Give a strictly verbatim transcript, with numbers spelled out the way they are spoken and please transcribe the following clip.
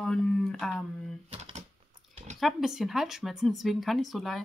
Und ähm, ich habe ein bisschen Halsschmerzen, deswegen kann ich so